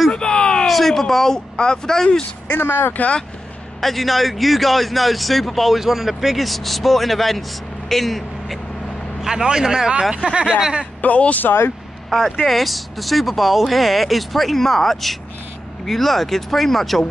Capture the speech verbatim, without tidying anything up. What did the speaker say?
Super Bowl! Super Bowl. Uh, for those in America, as you know, you guys know Super Bowl is one of the biggest sporting events in And I in America. Yeah. But also, uh, this, the Super Bowl here, is pretty much, if you look, it's pretty much a